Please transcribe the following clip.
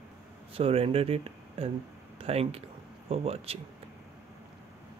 So render it, and thank you for watching.